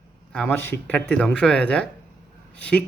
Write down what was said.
আমার শিক্ষার্থী ধ্বংস হয়ে যায়।